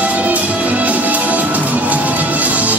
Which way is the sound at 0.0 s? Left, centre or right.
Right.